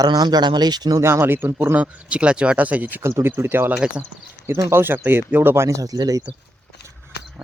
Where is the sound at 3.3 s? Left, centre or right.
Right.